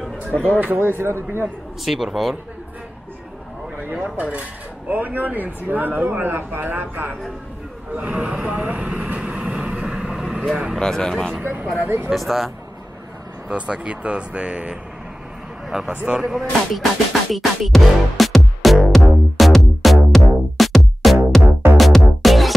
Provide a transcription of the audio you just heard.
Por favor, cebolla, cilantro y piña. Sí, por favor. Para llevar, padre. Onion en cilantro a la palapa. Gracias, hermano. Está dos taquitos de al pastor. Papi, papi, papi, papi.